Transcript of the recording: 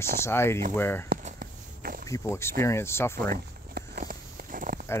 Society where people experience suffering at